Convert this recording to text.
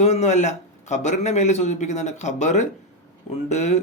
ഒന്നുമല്ല, ഖബറിന്റെ മേലെ സൂചിപ്പിക്കുന്നതാണ്. ഖബർ ഉണ്ട്.